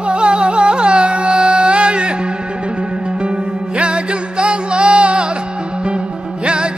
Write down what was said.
Yegin dağlar.